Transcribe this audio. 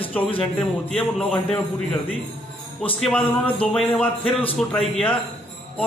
24 घंटे में होती है वो 9 घंटे में पूरी कर दी। उसके बाद उन्होंने 2 महीने बाद फिर उसको ट्राई किया। और।